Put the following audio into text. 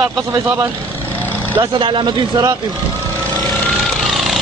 قصف عصابة الأسد على مدينة سراقب.